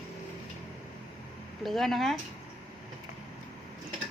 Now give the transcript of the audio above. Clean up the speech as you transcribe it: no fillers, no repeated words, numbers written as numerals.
เกลือนะคะ